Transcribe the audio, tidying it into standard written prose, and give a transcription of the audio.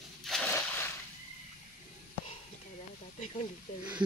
Kada tate kondite.